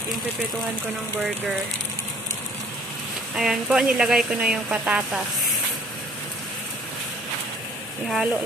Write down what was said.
Yung piprituhan ko ng burger. Ayan po, nilagay ko na yung patatas. Ihalo.